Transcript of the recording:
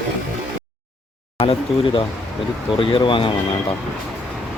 ആലത്തൂരിതാ ഒരു കൊറിയർ വാങ്ങാൻ വന്ന കേട്ടോ.